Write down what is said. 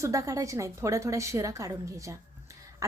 सुद्धा काढायची नाही, थोड्या थोड्या शिरा काढून घ्यायच्या.